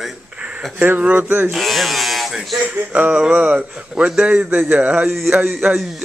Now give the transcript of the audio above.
Heavy rotation. Heavy rotation. Oh, Lord. What days they got? How you?